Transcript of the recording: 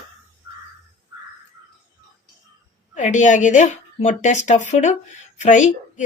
ರೆಡಿಯಾಗಿದೆ ಮೊಟ್ಟೆ stuffed fry.